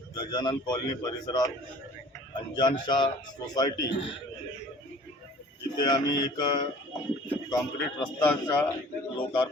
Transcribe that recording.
Gajanan colony परिसरात अंजानशाह society इथे आम्ही एक कॉन्क्रीट रस्त्याचा लोकार्पण.